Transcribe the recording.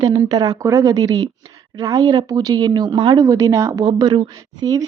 ನಂತರ ಕೊರಗದಿರಿ. ರಾಯರ ಪೂಜೆಯನ್ನು ಮಾಡುವ ದಿನ ಒಬ್ಬರು ಸೇವಿಸ.